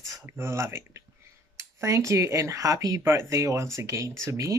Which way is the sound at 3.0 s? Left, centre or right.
Right.